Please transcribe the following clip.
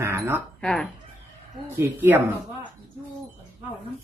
หาเนาะ ค่ะ ขี้เกียม